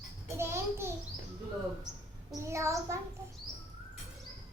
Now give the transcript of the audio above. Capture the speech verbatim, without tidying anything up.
ఇదేంటి? Globe. Globe అంటే?